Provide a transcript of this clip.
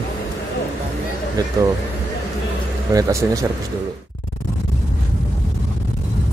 Gitu. Unit AC-nya servis dulu.